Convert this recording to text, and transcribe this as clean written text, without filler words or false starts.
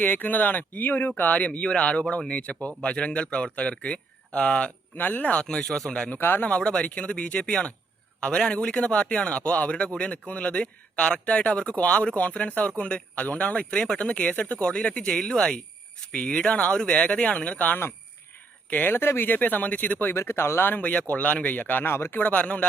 കേൾക്കുന്നതാണ്. ഈ ഒരു കാര്യം, ഈ ഒരു ആരോപണം ഉന്നയിച്ചപ്പോൾ ബജ്രംഗ് ദൾ പ്രവർത്തകർക്ക് നല്ല ആത്മവിശ്വാസം ഉണ്ടായിരുന്നു. കാരണം അവിടെ ഭരിക്കുന്നത് BJP ആണ്, അവരെ അനുകൂലിക്കുന്ന പാർട്ടിയാണ്. അപ്പോൾ അവരുടെ കൂടെ നിൽക്കുമെന്നുള്ളത് കറക്റ്റായിട്ട് അവർക്ക് ആ ഒരു കോൺഫിഡൻസ് അവർക്കുണ്ട്. അതുകൊണ്ടാണല്ലോ ഇത്രയും പെട്ടെന്ന് കേസെടുത്ത് കോടതിയിലെത്തി ജയിലിലുമായി. സ്പീഡാണ്, ആ ഒരു വേഗതയാണ് നിങ്ങൾ കാണണം. കേരളത്തിലെ BJPയെ സംബന്ധിച്ച് ഇതിപ്പോൾ ഇവർക്ക് തള്ളാനും വയ്യ, കൊള്ളാനും വയ്യ. കാരണം അവർക്ക് ഇവിടെ ഭരണം.